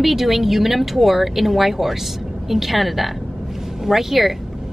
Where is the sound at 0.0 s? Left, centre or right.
Centre.